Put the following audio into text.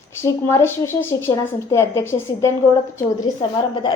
ಶ್ರೀ ಕುಮಾರೇಶ್ವರ ಶಿಕ್ಷಣ ಸಂಸ್ಥೆಯ ಅಧ್ಯಕ್ಷ ಸಿದ್ದನಗೌಡ ಚೌಧರಿ ಸಮಾರಂಭದ.